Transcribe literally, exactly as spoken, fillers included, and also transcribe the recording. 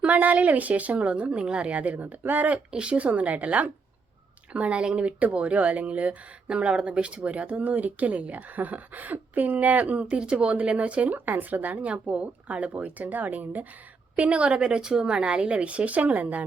മണാലിയിലെ വിശേഷങ്ങളൊന്നും നിങ്ങൾ അറിയാതിരുന്നത് വേറെ ഇഷ്യൂസ് ഒന്നും ഉണ്ടായിട്ടല്ല. മണാലി അങ്ങനെ വിട്ടു പോരോ അല്ലെങ്കിൽ നമ്മൾ അവിടെ നിന്ന് ഉപേക്ഷിച്ച് പോരോ, അതൊന്നും ഒരിക്കലില്ല. പിന്നെ ഉം, തിരിച്ചു പോകുന്നില്ലെന്ന് വെച്ചാലും ആൻസർ ഇതാണ്, ഞാൻ പോവും, ആൾ പോയിട്ടുണ്ട്, അവിടെയുണ്ട്. പിന്നെ കുറേ പേര് വെച്ചു മണാലിയിലെ വിശേഷങ്ങൾ എന്താണ്.